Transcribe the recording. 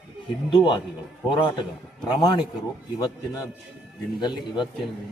ಹಿಂದೂವಾದಿಗಳು, ಹೋರಾಟಗಾರರು, ಪ್ರಾಮಾಣಿಕರು ಇವತ್ತಿನ ದಿನದಲ್ಲಿ ಇವತ್ತಿನ.